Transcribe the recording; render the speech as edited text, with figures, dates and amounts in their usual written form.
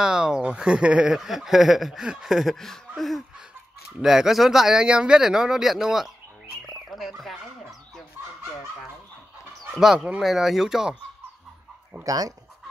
Để có số điện thoại anh em biết để nó điện không ạ? Con này con cái nhỉ? Con chè cái. Vâng, con này là Hiếu cho. Con cái.